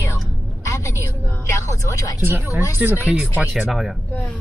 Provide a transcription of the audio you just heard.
Avenue，然后左转进入这个可以花钱的，好像。对啊。